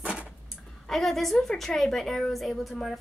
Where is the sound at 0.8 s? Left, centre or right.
Centre.